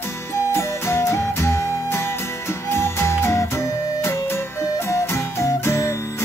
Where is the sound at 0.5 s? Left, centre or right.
Left.